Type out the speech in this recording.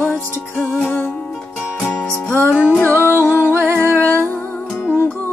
What's to come is part of knowing where I'm going.